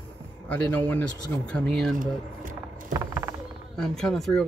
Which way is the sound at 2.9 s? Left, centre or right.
Centre.